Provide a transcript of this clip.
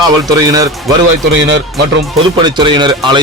காவல்துறையினர், வருவாய்த்துறையினர் மற்றும் பொதுப்பணித்துறையினர்.